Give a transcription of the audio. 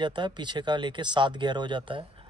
जाता है, पीछे का लेके 7 गियर हो जाता है।